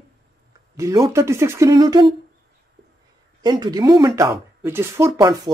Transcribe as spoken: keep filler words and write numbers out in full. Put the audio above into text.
The load thirty-six kilonewton into the moment arm, which is four point four.